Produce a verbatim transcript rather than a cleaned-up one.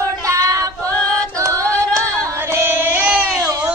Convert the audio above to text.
रे।